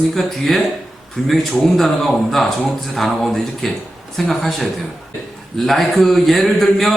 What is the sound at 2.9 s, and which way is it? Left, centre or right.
A man's voice, centre.